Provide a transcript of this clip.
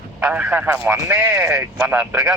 ఆహాహా, మొన్నే మన.